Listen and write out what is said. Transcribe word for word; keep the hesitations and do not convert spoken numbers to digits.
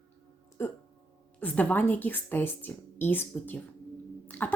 здавання якихось тестів, іспитів. А